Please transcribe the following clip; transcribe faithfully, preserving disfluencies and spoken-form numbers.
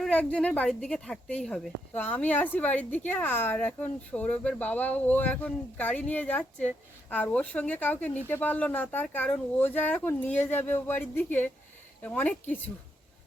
একজনের বাড়ির দিকে থাকতেই হবে। তো আমি আসি বাড়ির দিকে, আর এখন সৌরভের বাবা ও এখন গাড়ি নিয়ে যাচ্ছে, আর ওর সঙ্গে কাউকে নিতে পারলো না, তার কারণ ও যা এখন নিয়ে যাবে ও বাড়ির দিকে অনেক কিছু।